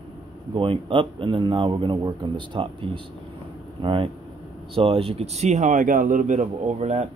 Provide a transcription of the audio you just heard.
Going up, and then now we're going to work on this top piece. All right, so as you can see how I got a little bit of overlap.